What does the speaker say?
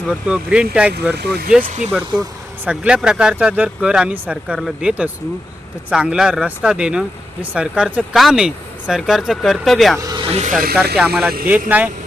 भरतो, green tax भरतो, GST भरतो. सगळ्या प्रकारचा जर कर आम्ही सरकारला देत असू तर चांगला रस्ता देणं हे सरकारचं काम आहे, सरकारचं कर्तव्य आहे आणि सरकार ते आम्हाला देत नाही.